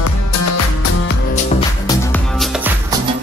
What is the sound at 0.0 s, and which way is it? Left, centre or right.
Music, left.